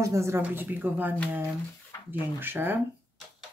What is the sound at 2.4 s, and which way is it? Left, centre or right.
Speech, right.